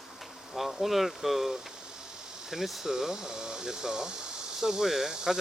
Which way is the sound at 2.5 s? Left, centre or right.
Centre.